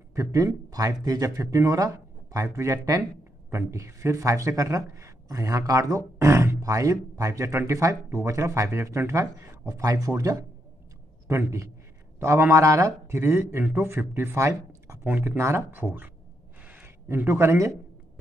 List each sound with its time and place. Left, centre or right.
0.1 s a sound: right
0.7 s speech: right
3.0 s speech: right
11.2 s speech: right
16.6 s a sound: centre
17.1 s speech: right